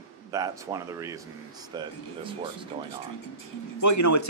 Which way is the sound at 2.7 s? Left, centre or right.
Centre.